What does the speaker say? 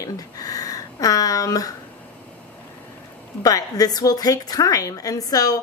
But this will take time. And so